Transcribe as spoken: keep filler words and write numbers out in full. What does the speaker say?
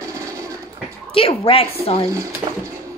Get wrecked, son.